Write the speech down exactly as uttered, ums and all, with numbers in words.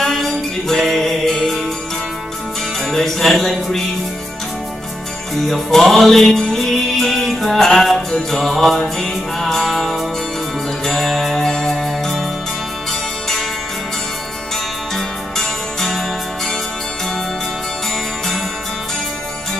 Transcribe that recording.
Way. And I said, let grief be a falling leaf at the dawning of the day.